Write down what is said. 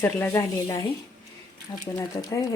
मिक्सरला झालेला आहे. आपण आता काय.